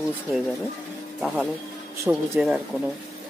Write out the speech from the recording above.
সবুজ হয়ে যাবে, তাহলে সবুজের আর কোনো।